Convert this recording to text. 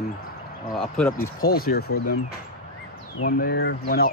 I put up these poles here for them. One there, one out.